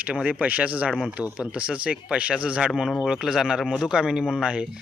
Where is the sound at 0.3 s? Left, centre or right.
Right.